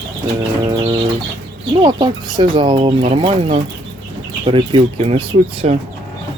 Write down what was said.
Ну, а так все загалом нормально. Перепілки несуться.